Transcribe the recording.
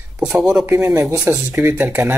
Por favor, oprime me gusta, suscríbete al canal.